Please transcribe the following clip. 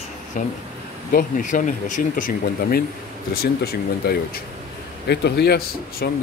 Son 2.250.358. Estos días son